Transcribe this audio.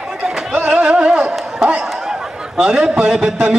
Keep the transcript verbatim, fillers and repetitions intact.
अरे बड़े बदतमीज।